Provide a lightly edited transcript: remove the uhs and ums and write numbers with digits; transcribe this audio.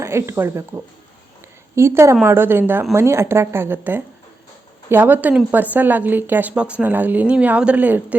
ಇಟ್ಕೊಳ್ಬೇಕು. ಈ ಥರ ಮಾಡೋದ್ರಿಂದ ಮನಿ ಅಟ್ರ್ಯಾಕ್ಟ್ ಆಗುತ್ತೆ. ಯಾವತ್ತೂ ನಿಮ್ಮ ಪರ್ಸಲ್ಲಾಗಲಿ, ಕ್ಯಾಶ್ ಬಾಕ್ಸ್ನಲ್ಲಾಗಲಿ, ನೀವು ಯಾವುದ್ರಲ್ಲೇ ಇರ್ತೀರ.